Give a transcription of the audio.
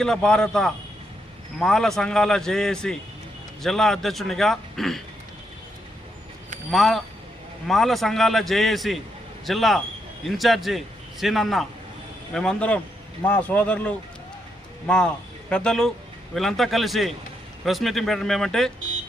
అఖిల భారత మాల సంఘాల జేఏసీ జిల్లా అధ్యక్షునిగా మాల సంఘాల జేఏసీ జిల్లా ఇన్ఛార్జి సీనన్న, మేమందరం మా సోదరులు, మా పెద్దలు వీళ్ళంతా కలిసి ప్రెస్ మీటింగ్ పెట్టడం ఏమంటే,